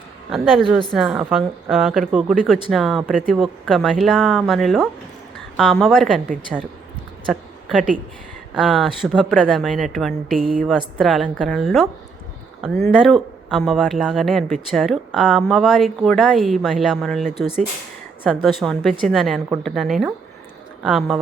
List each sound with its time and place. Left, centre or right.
0.3 s speech: centre
8.5 s speech: centre
10.3 s speech: right
10.7 s speech: centre
18.4 s speech: centre